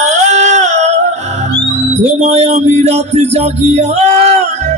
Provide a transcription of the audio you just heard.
তোমায় আমি রাত জাগিয়া।